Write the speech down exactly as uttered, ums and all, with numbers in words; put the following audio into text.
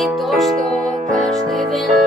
То, что каждый.